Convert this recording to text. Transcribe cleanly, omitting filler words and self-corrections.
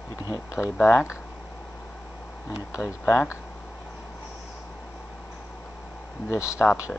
You can hit play back, and it plays back. This stops it.